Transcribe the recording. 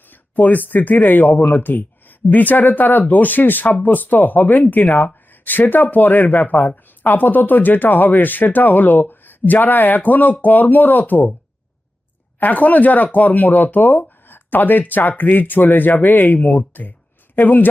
পরিস্থিতির এই অবনতি। বিচারে তারা দোষী সাব্যস্ত হবেন কিনা সেটা পরের ব্যাপার। আপাতত যেটা হবে সেটা হলো, যারা এখনো কর্মরত তাদের চাকরি চলে যাবে এই মুহূর্তে এবং।